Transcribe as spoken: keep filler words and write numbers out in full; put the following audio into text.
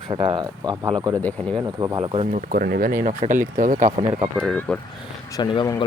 নকশাটা ভালো করে দেখে নেবেন অথবা ভালো করে নোট করে নেবেন। এই নকশাটা লিখতে হবে কাফনের কাপড়ের উপর। শনি বা মঙ্গল।